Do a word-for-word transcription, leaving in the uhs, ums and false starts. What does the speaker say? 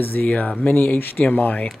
Is the uh, mini H D M I.